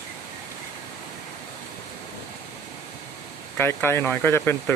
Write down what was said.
ไกลๆหน่อยก็จะเป็นตึก